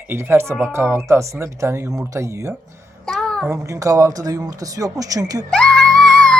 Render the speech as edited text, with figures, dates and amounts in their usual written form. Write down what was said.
Elif her sabah kahvaltıda aslında bir tane yumurta yiyor. Ama bugün kahvaltıda yumurtası yokmuş çünkü.